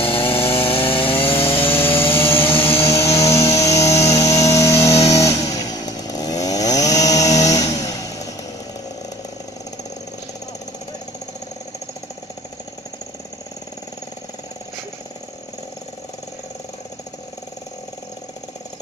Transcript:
(no speech)